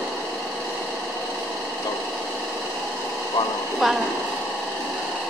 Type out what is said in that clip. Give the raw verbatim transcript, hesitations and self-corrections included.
关了。关了。